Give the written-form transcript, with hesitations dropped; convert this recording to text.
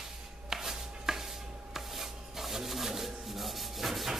Alles in der letzten Nachricht.